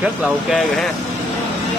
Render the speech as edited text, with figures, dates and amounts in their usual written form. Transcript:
Rất là ok rồi ha.